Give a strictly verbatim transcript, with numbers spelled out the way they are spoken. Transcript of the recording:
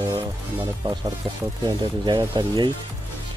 हमारे पास सर्कस होते हैं, तो ज़्यादातर यही।